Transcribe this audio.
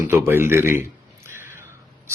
బయలుదేరి.